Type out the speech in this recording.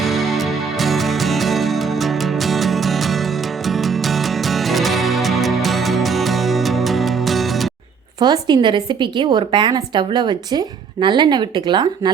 First இந்த ரெசிபிக்கு ஒரு பேனை ஸ்டவ்வில் வச்சு நல்லெண்ணெய் விட்டுக்கலாம்.